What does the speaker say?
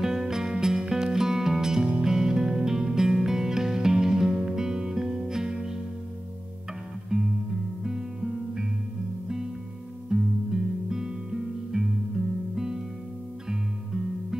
(no speech)